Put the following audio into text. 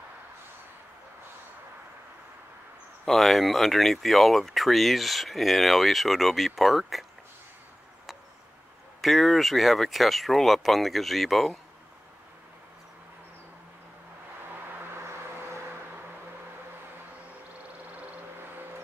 I'm underneath the olive trees in Aliso Adobe Park. Appears we have a kestrel up on the gazebo.